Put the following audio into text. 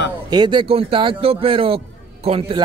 Es de contacto, pero con la